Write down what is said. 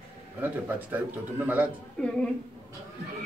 Maintenant, tu es parti, tu es tombé malade.